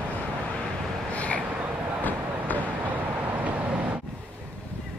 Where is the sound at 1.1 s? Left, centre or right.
Left.